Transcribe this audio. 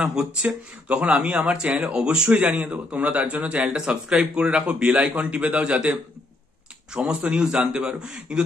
হচ্ছে তখন আমি আমার চ্যানেলে অবশ্যই জানিয়ে দেবো। তোমরা তার জন্য চ্যানেলটা সাবস্ক্রাইব করে রাখো, বেল আইকন টিপে দাও যাতে সমস্ত নিউজ জানতে পারো। কিন্তু।